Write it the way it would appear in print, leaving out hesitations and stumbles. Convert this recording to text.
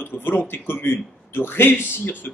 Notre volonté commune de réussir ce